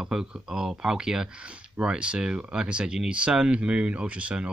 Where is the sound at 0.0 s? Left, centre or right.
Centre.